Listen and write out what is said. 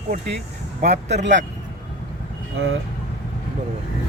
कोटी 72 लाख. बरोबर.